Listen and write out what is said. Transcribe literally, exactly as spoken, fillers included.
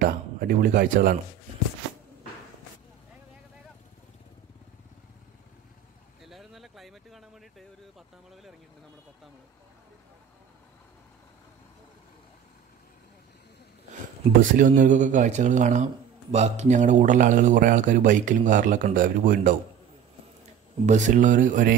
അടിപൊളി കാഴ്ചകളാണ്. എല്ലാവരും നല്ല ക്ലൈമറ്റ് കാണാൻ വേണ്ടിയിട്ട് ഒരു പത്താം വളവിൽ ഇറങ്ങിയിട്ടുണ്ട്. നമ്മുടെ പത്താം വളവ്. ബസ്സിൽ വന്നവർക്കൊക്കെ കാഴ്ചകൾ കാണാം. ബാക്കി ഞങ്ങളുടെ കൂടെയുള്ള ആളുകൾ കുറേ ആൾക്കാർ ബൈക്കിലും കാറിലൊക്കെ ഉണ്ട്, അവർ പോയിട്ടുണ്ടാവും. ബസ്സിലുള്ളവർ ഒരേ.